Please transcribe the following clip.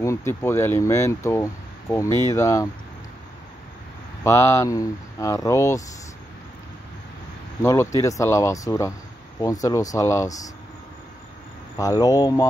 Algún tipo de alimento, comida, pan, arroz, no lo tires a la basura, pónselos a las palomas.